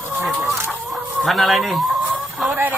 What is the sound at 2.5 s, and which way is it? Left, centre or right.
Speech, right.